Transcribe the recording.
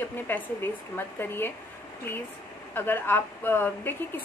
अपने पैसे वेस्ट मत करिए प्लीज़। अगर आप देखिए।